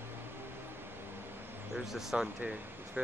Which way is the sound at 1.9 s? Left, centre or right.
Centre.